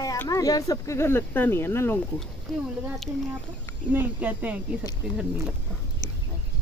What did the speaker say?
यार सबके घर लगता नहीं है ना लोगों को। क्यों लगाते हैं यहाँ पर? नहीं, कहते हैं कि सबके घर नहीं लगता।